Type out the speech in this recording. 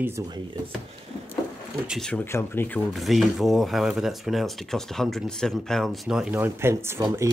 Diesel heaters, which is from a company called Vevor, however that's pronounced. It cost £107.99 from